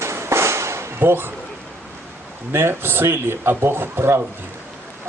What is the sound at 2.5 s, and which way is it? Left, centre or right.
A man's voice, right.